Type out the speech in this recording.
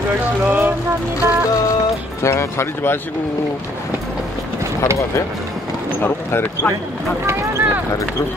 네, 감사합니다. 자, 가리지 마시고 바로 가세요. 바로? 다이렉트로? 다이렉트로?